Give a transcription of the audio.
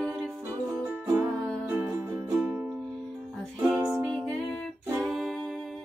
Beautiful part of His bigger plan.